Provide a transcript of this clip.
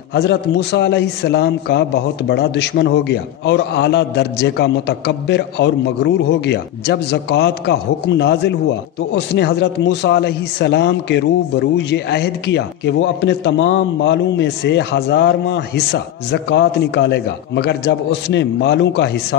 हज़रत मूसा अलैहिस्सलाम का बहुत बड़ा दुश्मन हो गया और आला दर्जे का मुतकब्बिर और मगरूर हो गया। जब ज़कात का हुक्म नाजिल हुआ तो उसने हज़रत मूसा अलैहिस्सलाम के रूबरू ये अहद किया कि वो अपने तमाम मालों में से 1000वां हिस्सा ज़कात निकालेगा। मगर जब उसने मालों का हिसाब